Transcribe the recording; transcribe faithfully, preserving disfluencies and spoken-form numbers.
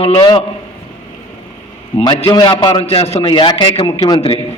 లో మద్యం వ్యాపారం చేస్తున్న ఏకైక ముఖ్యమంత్రి.